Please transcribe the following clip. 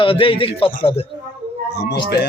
Değdik patladı. Ama İşte.